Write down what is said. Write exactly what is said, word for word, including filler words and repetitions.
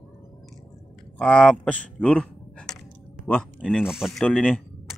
Kapes, lur. Wah, ini nggak betul ini.